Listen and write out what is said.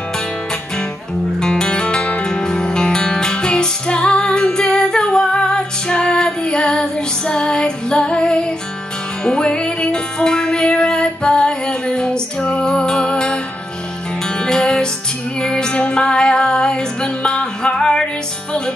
He standeth the watch on the other side of life, waiting for me right by heaven's door. There's tears in my eyes, but my heart is full of